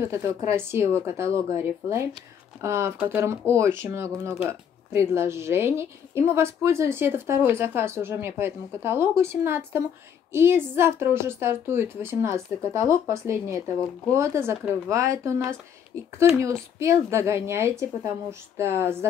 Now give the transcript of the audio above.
Вот этого красивого каталога Oriflame, в котором очень много-много предложений. И мы воспользовались, это второй заказ уже мне по этому каталогу, 17-му. И завтра уже стартует 18-й каталог, последний этого года, закрывает у нас. И кто не успел, догоняйте, потому что с